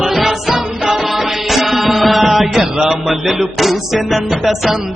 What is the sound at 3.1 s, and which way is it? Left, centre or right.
A man's voice, centre.